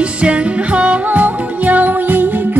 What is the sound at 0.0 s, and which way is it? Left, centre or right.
Music, right.